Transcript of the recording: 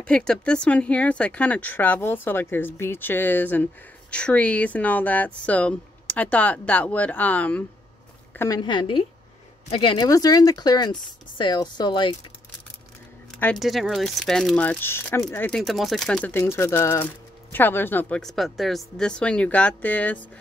I picked up this one here. It's like kind of travel, so like there's beaches and trees and all that. So I thought that would come in handy. Again, it was during the clearance sale, so like I didn't really spend much. I think the most expensive things were the traveler's notebooks, but there's this one, You Got This.